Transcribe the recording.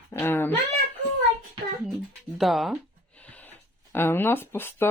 Мама, курочка. Да. У нас.